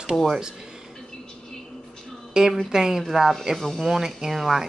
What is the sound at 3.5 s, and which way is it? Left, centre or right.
Speech, centre.